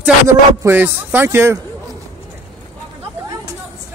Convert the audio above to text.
Down the road, please. Thank you.